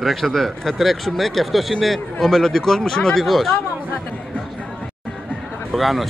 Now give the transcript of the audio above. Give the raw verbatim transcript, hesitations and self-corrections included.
Τρέξετε. Θα τρέξουμε και αυτός είναι ο μελλοντικός μου συνοδηγός. Οργάνωση.